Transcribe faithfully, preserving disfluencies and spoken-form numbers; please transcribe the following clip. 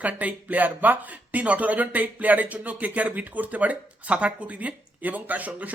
খান type player বা টি Natarajan type প্লেয়ারের জন্য কেকেআর বিড করতে পারে সাত আট কোটি দিয়ে এবং তার সঙ্গে।